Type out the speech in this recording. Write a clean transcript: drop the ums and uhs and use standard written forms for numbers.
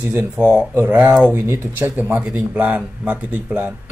Season for around, we need to check the marketing plan.